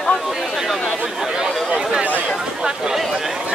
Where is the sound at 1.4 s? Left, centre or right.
Centre.